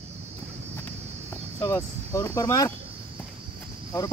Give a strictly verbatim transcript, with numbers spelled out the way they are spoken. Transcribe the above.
शाबाश, और ऊपर मार। और।